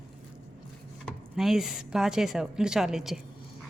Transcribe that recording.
Nice, బాగా చేసావు. ఇంక చాలు, ఇచ్చే.